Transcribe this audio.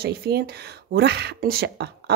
شايفين، ورح نشقها.